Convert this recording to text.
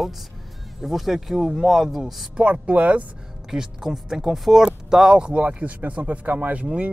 Eu vou escolher aqui o modo Sport Plus, porque isto tem conforto, tal, regula aqui a suspensão para ficar mais molinho.